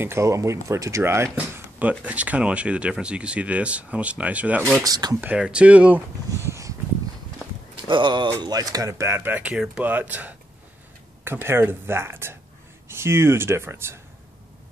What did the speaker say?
Coat. I'm waiting for it to dry, but I just kind of want to show you the difference. You can see this, how much nicer that looks compared to, oh, the light's kind of bad back here, but compared to that, huge difference.